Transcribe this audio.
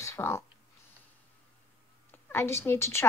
Fault. I just need to try.